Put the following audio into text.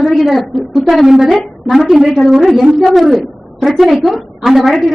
புத்தகம் என்பது நமக்கு இன்றைக்கு அது ஒரு எந்த ஒரு பிரச்சனைக்கும் அந்த வழக்கு.